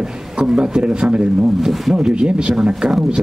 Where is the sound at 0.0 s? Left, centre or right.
Right.